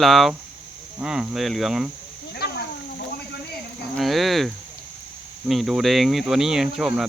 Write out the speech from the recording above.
ลาว เลยเหลืองมัน เออ นี่ดูแดงนี่ตัวนี้ชอบนะ